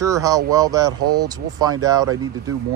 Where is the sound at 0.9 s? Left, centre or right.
Right.